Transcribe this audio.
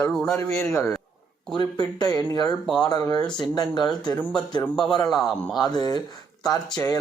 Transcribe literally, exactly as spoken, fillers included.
உணர்வீர்கள். குறிப்பிட்ட எண்கள், பாடல்கள், சின்னங்கள் திரும்ப திரும்ப வரலாம். அது தற்செயல்.